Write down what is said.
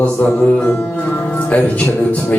Birazdanı erken ötme.